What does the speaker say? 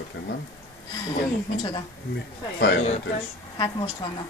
Történt, nem? Igen. Micsoda? Mi? Feljelentés. Hát most vannak.